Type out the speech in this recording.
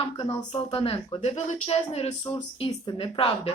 Канал Салтаненко, де величезний ресурс істини, правди.